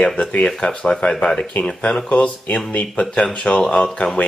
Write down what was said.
We have the Three of Cups clarified by the King of Pentacles. In the potential outcome, we